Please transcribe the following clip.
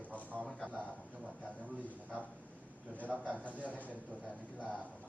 ความพร้อมให้กับกีฬาของจังหวัดกาญจนบุรีนะครับจนได้รับการคัดเลือกให้เป็นตัวแทนนักกีฬาของ